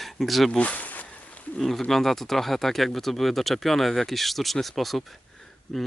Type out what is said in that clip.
Grzybów. Wygląda to trochę tak, jakby to były doczepione w jakiś sztuczny sposób.